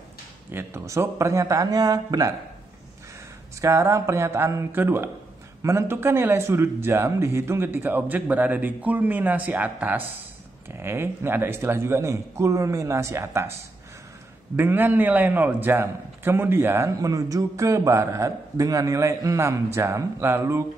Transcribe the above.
Gitu. So, pernyataannya benar. Sekarang pernyataan kedua. Menentukan nilai sudut jam dihitung ketika objek berada di kulminasi atas. Oke, ini ada istilah juga nih, kulminasi atas. Dengan nilai 0 jam. Kemudian menuju ke barat dengan nilai 6 jam, lalu